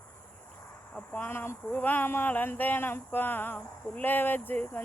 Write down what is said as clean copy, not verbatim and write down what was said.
அப்பா நான் பூவா மலர்ந்தேனப்பா, புள்ள வச்சு.